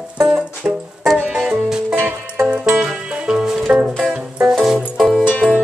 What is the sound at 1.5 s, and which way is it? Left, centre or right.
Music, centre.